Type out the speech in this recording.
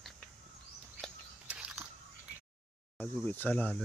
काजू वेचायला आलोय.